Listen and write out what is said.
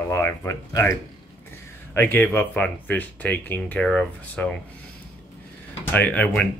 Alive, but I gave up on fish taking care of, so I went